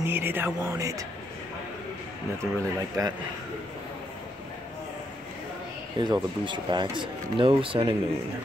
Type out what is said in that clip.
Need it, I want it. Nothing really like that. Here's all the booster packs. No Sun and Moon.